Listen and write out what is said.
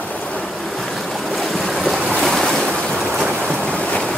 (no speech)